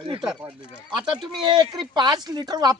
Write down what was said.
Litre. आता तुम्ही हे एकरी 5 लिटर.